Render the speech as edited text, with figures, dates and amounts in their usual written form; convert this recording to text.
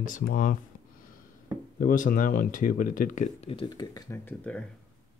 Some off. There was on that one too, but it did get connected there.